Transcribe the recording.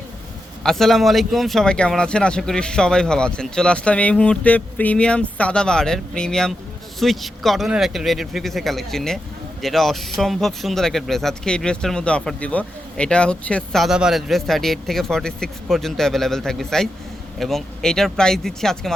আসসালামু আলাইকুম, সবাই কেমন আছেন? আশা করি সবাই ভালো আছেন। চলে আসলাম এই মুহূর্তে প্রিমিয়াম সাদাবাহারের প্রিমিয়াম সুইচ কটনের একটা রেডি থ্রি পিসের কালেকশন নিয়ে, যেটা অসম্ভব সুন্দর একটা ড্রেস। আজকে এই ড্রেসটার মধ্যে অফার দিব। এটা হচ্ছে সাদাবাহারের ড্রেস, 38 থেকে 46 পর্যন্ত অ্যাভেলেবেল থাকবে সাইজ, এবং এটার প্রাইস দিচ্ছি আজকে।